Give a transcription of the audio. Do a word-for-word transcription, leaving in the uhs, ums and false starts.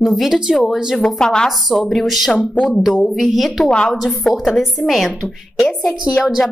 No vídeo de hoje vou falar sobre o shampoo Dove Ritual de Fortalecimento. Esse aqui é o de